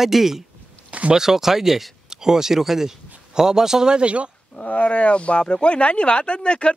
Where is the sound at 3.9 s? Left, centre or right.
Right.